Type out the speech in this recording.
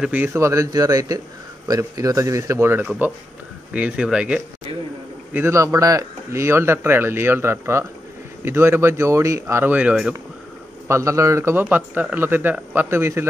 ഒരു പീസ് 15 രൂപ റേറ്റ് വരും 25 പീസിന് മുകളിൽ എടുക്കുമ്പോൾ ഗ്രീൻ സീബ്രയ്ക്ക്. ഇത് നമ്മുടെ ലിയോൺ ടെട്രയാണ്. ലിയോൺ ടെട്ര ഇത് വരുമ്പോൾ ജോഡി 60 രൂപ വരും. 12 എടുക്കുമ്പോൾ 10 എണ്ണത്തിന്റെ 10 പീസിന്റെ.